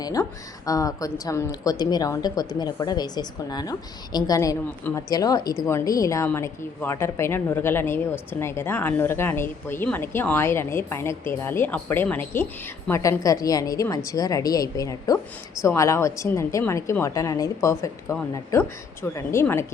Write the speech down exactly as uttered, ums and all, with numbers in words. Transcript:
నేను కొంచెం కొత్తిమీర ఉంటే కొత్తిమీర కూడా వేసేసుకున్నాను. ఇంకా నేను మధ్యలో ఇదిగోండి ఇలా మనకి వాటర్ పైన నురగలు అనేవి వస్తున్నాయి కదా, ఆ నురగ అనేది పోయి మనకి ఆయిల్ అనేది పైనకి తేలాలి. అప్పుడే మనకి మటన్ కర్రీ అనేది మంచిగా రెడీ అయిపోయినట్టు. సో అలా వచ్చిందంటే మనకి మటన్ అనేది పర్ఫెక్ట్గా ఉన్నట్టు. చూడండి మనకి.